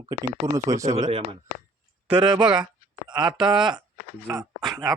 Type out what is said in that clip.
Cutting पूर्णच होईल सगळं. होतं या मानात. तर बघा आता.